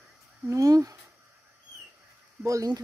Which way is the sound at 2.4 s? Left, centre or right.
Right.